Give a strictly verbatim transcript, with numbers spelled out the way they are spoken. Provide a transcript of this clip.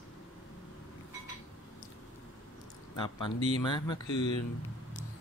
หลับฝันดีไหมเมื่อคืน